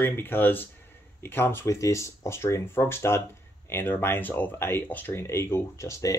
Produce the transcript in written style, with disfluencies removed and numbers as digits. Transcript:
Because it comes with this Austrian frog stud and the remains of a Austrian eagle just there.